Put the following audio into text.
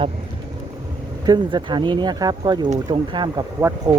ซึ่งสถานีนี้ครับก็อยู่ตรงข้ามกับวัดโพ